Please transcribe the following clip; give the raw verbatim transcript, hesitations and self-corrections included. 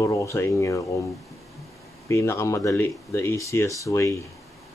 Ko sa inyo kung pinakamadali, the easiest way.